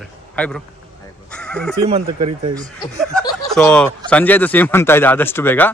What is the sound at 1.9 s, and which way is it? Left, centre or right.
Speech, centre.